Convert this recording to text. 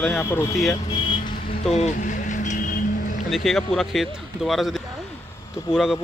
यहाँ पर होती है। तो देखिएगा पूरा खेत दोबारा से, तो पूरा का।